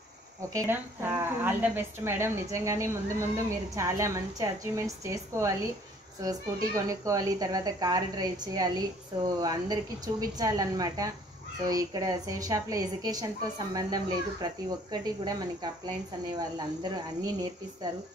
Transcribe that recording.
Okay madam, all the best madam. నిజంగానే ముందు ముందు మీరు చాలా మంచి అచీవ్మెంట్స్ చేసుకోవాలి. సో స్కూటీ కొనుక్కోవాలి, తర్వాత కార్ డ్రైవ్ చేయాలి, సో అందరికీ చూపించాలన్నమాట. సో ఇక్కడ సేఫ్ షాప్లో ఎడ్యుకేషన్తో సంబంధం లేదు, ప్రతి ఒక్కటి కూడా మనకి అప్లయన్స్ అనే వాళ్ళు అందరూ అన్నీ నేర్పిస్తారు.